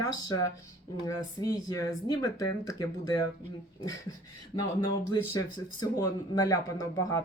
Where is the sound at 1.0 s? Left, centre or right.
Centre.